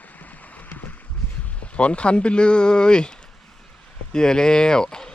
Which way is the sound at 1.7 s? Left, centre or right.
Left.